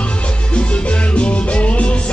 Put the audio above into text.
Yo sé que lo.